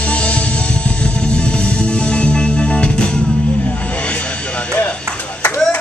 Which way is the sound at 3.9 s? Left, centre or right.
Left.